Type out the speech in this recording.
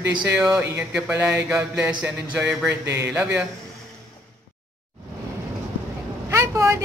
Birthday sa'yo. Ingat ka palagi. God bless and enjoy your birthday. Love ya! Hi po!